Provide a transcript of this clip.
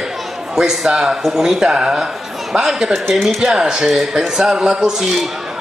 Questa comunità, ma anche perché mi piace pensarla così.